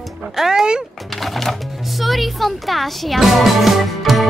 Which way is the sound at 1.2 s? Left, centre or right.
Centre.